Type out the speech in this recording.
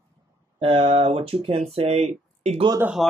What you can say, it go the heart.